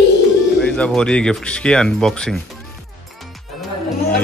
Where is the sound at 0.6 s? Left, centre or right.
Centre.